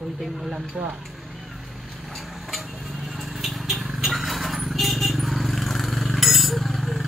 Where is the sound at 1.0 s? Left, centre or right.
Centre.